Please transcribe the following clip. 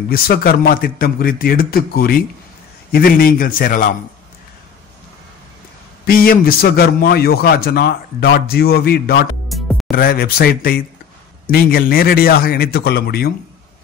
விஸ்வகர்மா திட்டம் குறித்து எடுத்து கூறி இதில் நீங்கள் சேரலாம். pmvishwakarmayojana.gov. என்ற வெப்சைட்டை நீங்கள் நேரடியாக இணைத்துக் கொள்ள முடியும்.